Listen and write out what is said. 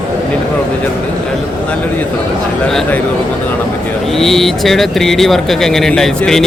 പിന്നിൽ പ്രവർത്തിച്ചിട്ടുണ്ട്. അതിലും നല്ലൊരു ചിത്രം തന്നെ. എല്ലാവരും ധൈര്യപൂർവ്വം വന്ന് കാണാൻ പറ്റിയ. ഈ ഈച്ചയുടെ 3D വർക്കൊക്കെ എങ്ങനെയുണ്ടായി സ്ക്രീനിൽ?